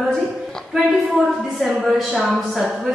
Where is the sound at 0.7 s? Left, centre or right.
Centre.